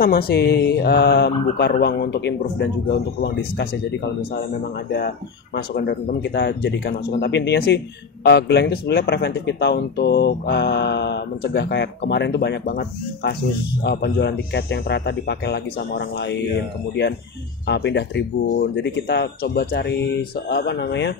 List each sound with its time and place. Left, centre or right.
0.0 s speech: left
5.8 s speech: left
17.6 s speech: left